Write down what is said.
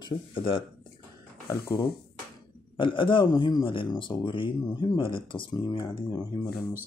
شوف أداة ال crop. الأداة مهمة للمصورين، مهمة للتصميم، يعني مهمة للمصمم.